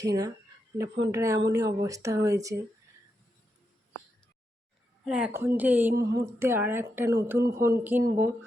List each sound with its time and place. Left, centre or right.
0.0 s speech: centre
5.0 s a woman's voice: centre